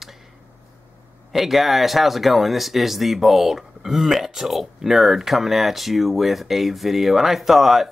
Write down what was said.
Hey guys, how's it going? This is the Bold Metal Nerd coming at you with a video, and I thought